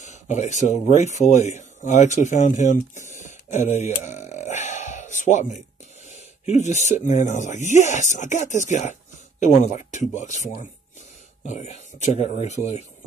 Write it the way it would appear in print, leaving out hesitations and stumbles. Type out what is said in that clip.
Okay, so Ray Fillet. I actually found him at a swap meet. He was just sitting there, and I was like, yes, I got this guy. They wanted like $2 for him. Okay, check out Ray Fillet.